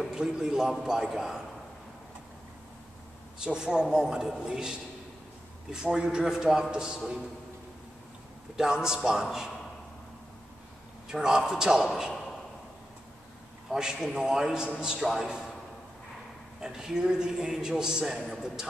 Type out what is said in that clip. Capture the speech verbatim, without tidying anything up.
Completely loved by God. So for a moment at least, before you drift off to sleep, put down the sponge, turn off the television, hush the noise and the strife, and hear the angels sing of the time.